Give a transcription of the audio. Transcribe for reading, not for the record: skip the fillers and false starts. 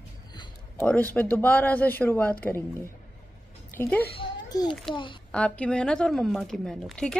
और उस पर दोबारा से शुरुआत करेंगे, ठीक है? ठीक है। आपकी मेहनत और मम्मा की मेहनत, ठीक है।